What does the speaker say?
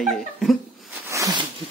ये।